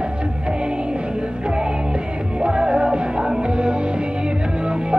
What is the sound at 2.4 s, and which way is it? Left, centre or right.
Music, right.